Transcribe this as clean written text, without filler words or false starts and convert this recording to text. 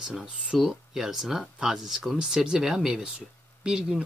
Su, yarısına taze sıkılmış sebze veya meyve suyu. Bir gün.